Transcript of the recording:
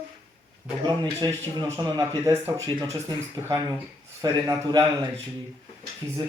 W ogromnej części wynoszono na piedestał przy jednoczesnym spychaniu sfery naturalnej, czyli fizycznej.